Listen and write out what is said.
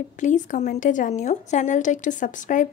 Please কমেন্টে জানিও। চ্যানেলটা একটু সাবস্ক্রাইব।